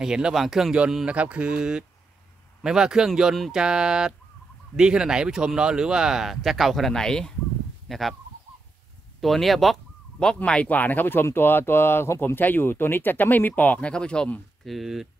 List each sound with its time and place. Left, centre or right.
0.0 s speech: centre
1.0 s mantra: right
2.6 s speech: centre
7.9 s speech: centre
9.2 s speech: centre
10.1 s speech: centre
10.7 s speech: left
12.4 s speech: left; by 14.3 s centre
14.6 s speech: centre